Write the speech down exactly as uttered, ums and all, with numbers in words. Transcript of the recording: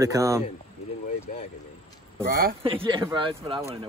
To come. You didn't wave back at me. Bruh? Yeah, bro, that's what I want to know.